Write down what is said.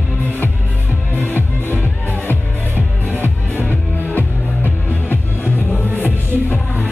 (no speech)